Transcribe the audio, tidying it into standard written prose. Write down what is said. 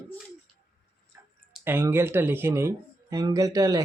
অ্যাঙ্গেলটা লিখে নেই। অ্যাঙ্গেলটা।